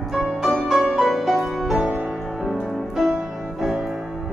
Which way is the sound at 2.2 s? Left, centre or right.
Centre.